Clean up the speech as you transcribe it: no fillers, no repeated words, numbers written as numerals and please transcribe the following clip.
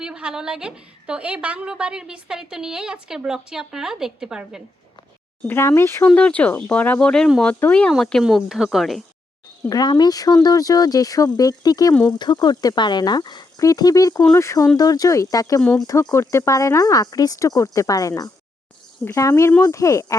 ভালো লাগে। তো এই বাংলো বাড়ির বিস্তারিত নিয়েই আজকের ব্লগটি আপনারা দেখতে পারবেন। গ্রামের সৌন্দর্য বরাবরের মতোই আমাকে মুগ্ধ করে। গ্রামের সৌন্দর্য যেসব ব্যক্তিকে মুগ্ধ করতে পারে না, পৃথিবীর কোনো সৌন্দর্যই তাকে মুগ্ধ করতে পারে না, আকৃষ্ট করতে পারে না। গ্রামের মধ্যে।